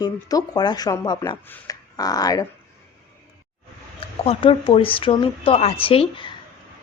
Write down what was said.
কিন্তু করা সম্ভব না। আর কঠোর পরিশ্রমী তো আছেই।